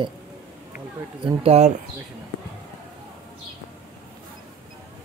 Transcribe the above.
Inter.